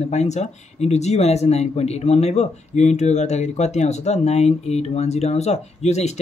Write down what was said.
पाइन्छ। इन्टु जी भनेको चाहिँ 9.81 नै भयो। यो इन्टु गर्दाखेरि कति आउँछ त? 9810 आउँछ। यो चाहिँ।